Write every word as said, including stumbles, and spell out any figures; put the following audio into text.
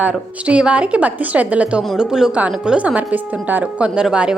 శ్రీవారికి భక్తి శ్రద్ధలతో ముడుపులు, కానుకలు సమర్పిస్తుంటారు. కొందరు వారి.